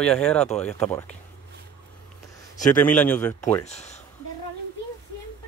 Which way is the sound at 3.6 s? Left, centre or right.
Left.